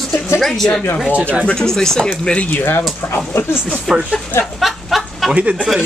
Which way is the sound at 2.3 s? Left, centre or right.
Left.